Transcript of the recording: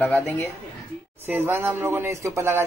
लगा देंगे। शेजवान हम लोगों ने इसके ऊपर लगा।